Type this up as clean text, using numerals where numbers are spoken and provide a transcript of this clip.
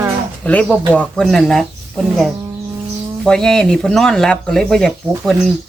ก็เลยบ่บอกเพิ่นนั่นล่ะเพิ่นก็ พ่อใหญ่นี่เพิ่นนอนหลับก็เลยบ่อยากปลุกเพิ่น